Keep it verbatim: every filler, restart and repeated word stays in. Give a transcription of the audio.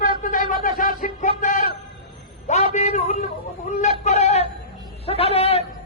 ইবতেদায়ী মাদ্রাসার শিক্ষকদের দাবির উল্লেখ করে সেখানে।